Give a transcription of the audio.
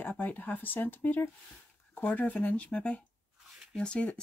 About half a centimetre, a quarter of an inch maybe. You'll see